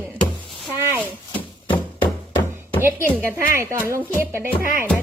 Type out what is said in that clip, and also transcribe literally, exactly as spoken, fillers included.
ใช่ เอ็ดกินกับท่ายตอนลงคลิปก็ได้ท่ายนะ